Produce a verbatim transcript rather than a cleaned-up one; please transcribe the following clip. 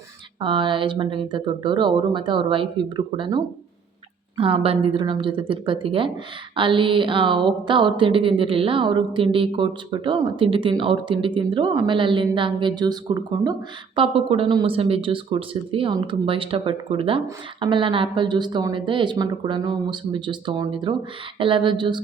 ಯಜಮಾನ್ರಿಗಿಂತ ದೊಡ್ಡವರು ಅವರು ಮತ್ತು ಅವ್ರ ವೈಫ್ ಇಬ್ಬರು ಕೂಡ ಬಂದಿದ್ದರು ನಮ್ಮ ಜೊತೆ ತಿರುಪತಿಗೆ. ಅಲ್ಲಿ ಹೋಗ್ತಾ ಅವ್ರು ತಿಂಡಿ ತಿಂದಿರಲಿಲ್ಲ, ಅವ್ರಿಗೆ ತಿಂಡಿ ಕೊಡಿಸ್ಬಿಟ್ಟು ತಿಂಡಿ ತಿಂದು ಅವ್ರು ತಿಂಡಿ ತಿಂದರು. ಆಮೇಲೆ ಅಲ್ಲಿಂದ ಹಂಗೆ ಜ್ಯೂಸ್ ಕುಡ್ಕೊಂಡು ಪಾಪು ಕೂಡ ಮೂಸಂಬಿ ಜ್ಯೂಸ್ ಕುಡಿಸಿದ್ವಿ, ಅವ್ನು ತುಂಬ ಇಷ್ಟಪಟ್ಟು ಕುಡ್ದ. ಆಮೇಲೆ ನಾನು ಆ್ಯಪಲ್ ಜ್ಯೂಸ್ ತೊಗೊಂಡಿದ್ದೆ, ಯಜಮಾನ್ರು ಕೂಡ ಮೂಸಂಬಿ ಜ್ಯೂಸ್ ತೊಗೊಂಡಿದ್ರು. ಎಲ್ಲರೂ ಜ್ಯೂಸ್.